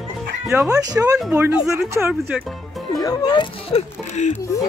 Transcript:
Yavaş yavaş boynuzları çarpacak. Yavaş.